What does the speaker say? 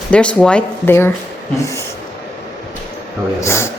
There's white there. Oh yeah, that.